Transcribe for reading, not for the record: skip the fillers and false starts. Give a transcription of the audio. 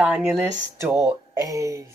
Danielist.a.